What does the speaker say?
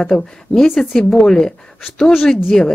Месяц и более. Что же делать?